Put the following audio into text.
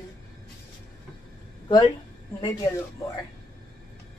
Good? Maybe a little more.